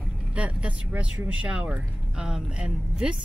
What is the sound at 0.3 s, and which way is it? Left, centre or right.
Speech, right.